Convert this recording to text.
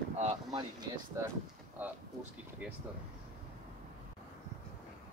A v malých miestach a v úzkých priestoroch.